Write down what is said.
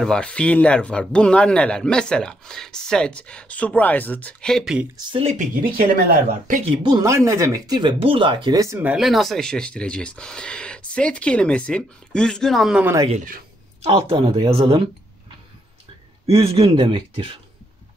Var, fiiller var. Bunlar neler? Mesela sad, surprised, happy, sleepy gibi kelimeler var. Peki bunlar ne demektir ve buradaki resimlerle nasıl eşleştireceğiz? Sad kelimesi üzgün anlamına gelir. Altlarına da yazalım. Üzgün demektir.